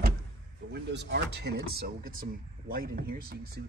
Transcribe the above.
The windows are tinted, so we'll get some light in here so you can see.